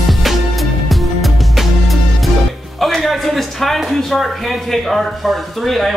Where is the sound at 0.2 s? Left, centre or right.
Centre.